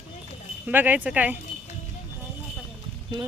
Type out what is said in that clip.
बघायचं काय?